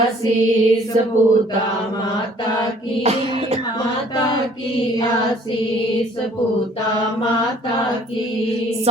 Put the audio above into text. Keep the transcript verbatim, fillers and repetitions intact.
आशीष पूता माता की, माता की आशीष पूता माता की।